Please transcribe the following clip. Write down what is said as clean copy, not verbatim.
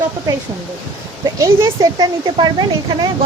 ততটাই সুন্দর। তো এই যে সেটটা নিতে পারবেন এখানে।